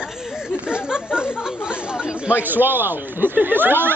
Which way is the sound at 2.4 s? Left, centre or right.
Right.